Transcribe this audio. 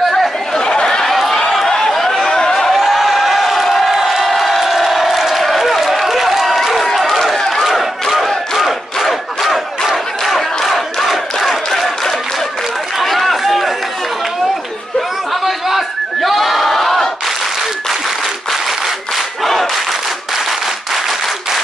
3番します。よ。